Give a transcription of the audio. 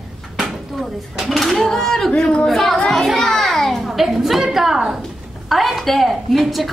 どうですか？盛り上がる曲。そうそう。え、それかあえてめっちゃ。